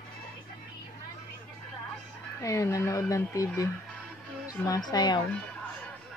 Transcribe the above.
Ayun, nanood ng TV. Sumasayaw.